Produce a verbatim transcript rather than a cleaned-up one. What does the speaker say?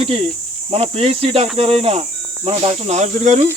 మన PHC doctor గారైన మన డాక్టర్ నాగార్జున గారు.